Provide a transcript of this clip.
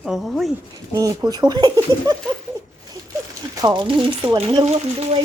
โอ้ย นี่ผู้ช่วย ขอมีส่วนร่วมด้วย